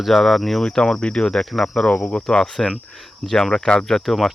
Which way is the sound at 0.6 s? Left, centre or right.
Centre.